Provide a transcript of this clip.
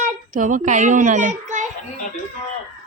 तो बघ काय घेऊन आलाय.